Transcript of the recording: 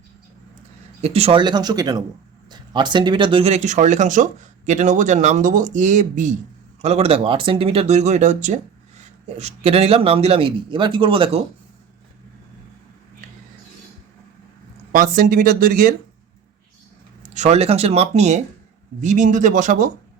একটি সরলরেখাংশ কেটে নেবো। 8 সেন্টিমিটার দৈর্ঘ্যের একটি সরলরেখাংশ কেটে নেবো, যার নাম দেবো AB। ভালো করে দেখো, 8 সেন্টিমিটার দৈর্ঘ্য এটা হচ্ছে, কেটে নিলাম, নাম দিলাম AB। এবার কি করবো দেখো, 5 সেন্টিমিটার দৈর্ঘ্যের সরলরেখাংশের মাপ নিয়ে বি বিন্দুতে বসাবো।